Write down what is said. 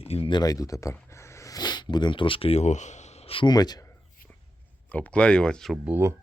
І не знайду тепер. Будемо трошки його шумить, обклеювати, щоб було.